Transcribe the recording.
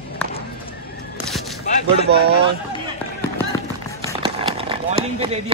Good ball. Bowling पे दे दिया।